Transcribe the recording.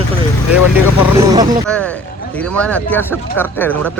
വണ്ടിയൊക്കെ പറഞ്ഞു. തീരുമാനം അത്യാവശ്യം കറക്റ്റായിരുന്നു. ഇവിടെ.